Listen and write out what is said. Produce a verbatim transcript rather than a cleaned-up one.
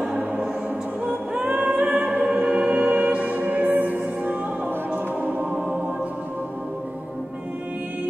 To banish his sorrow. May